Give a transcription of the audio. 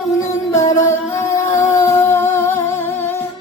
부는 바람.